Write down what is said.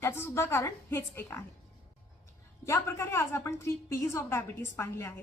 त्याचं सुद्धा कारण हेच एक आहे. या प्रकारे आज आपण 3 P's of diabetes पाहिले आहे.